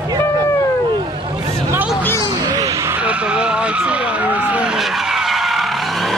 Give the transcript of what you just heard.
Smoky! Got the little RT out here swinging.